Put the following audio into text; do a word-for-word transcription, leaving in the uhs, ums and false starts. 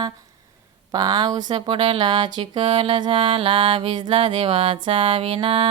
पाऊस पडला चिखल झाला, भिजला देवाचा विणा.